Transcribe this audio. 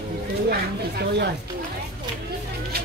Ito yan, ito yan.